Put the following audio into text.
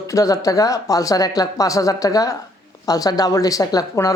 70,000 টাকা, পালসার 1,05,000 টাকা, Pulsar double disc 1,15,000।